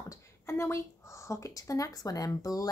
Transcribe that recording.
And then we hook it to the next one and